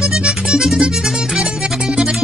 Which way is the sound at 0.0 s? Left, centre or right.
Right.